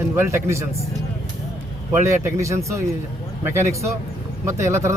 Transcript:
And well technicians, ಒಳ್ಳೆಯ technicians, mechanics ಮತ್ತು ಎಲ್ಲ ಥರದ.